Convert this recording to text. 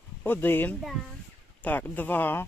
Один. Да. Так, два.